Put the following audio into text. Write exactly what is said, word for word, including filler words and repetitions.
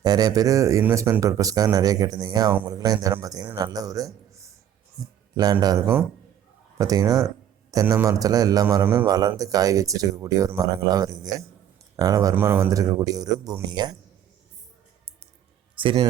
நிறைய பேர் இன்வெஸ்ட்மெண்ட் பர்பஸ்க்காக நிறைய கேட்டிருந்தீங்க. அவங்களுக்குலாம் இந்த இடம் பார்த்திங்கன்னா நல்ல ஒரு லேண்டாக இருக்கும். பார்த்திங்கன்னா தென்னை மரத்தில் எல்லா மரமுமே வளர்ந்து காய் வச்சிருக்கக்கூடிய ஒரு மரங்களாகவும் இருக்குது. அதனால் வருமானம் வந்துருக்கக்கூடிய ஒரு பூமிங்க. சரி.